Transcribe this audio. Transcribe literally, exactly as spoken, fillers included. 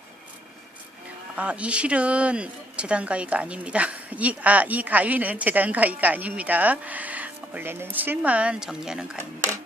아, 이 실은 재단 가위가 아닙니다. 이, 아, 이 가위는 재단 가위가 아닙니다. 원래는 실만 정리하는 가위인데.